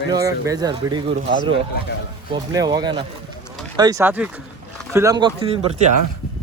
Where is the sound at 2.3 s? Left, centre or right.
Centre.